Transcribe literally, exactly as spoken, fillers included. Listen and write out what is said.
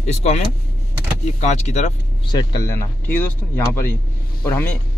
इसको हमें ये कांच की तरफ सेट कर लेना, ठीक है दोस्तों, यहाँ पर ही। और हमें।